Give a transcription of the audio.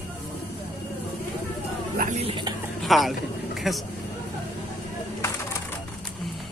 Lali. Lali, guys.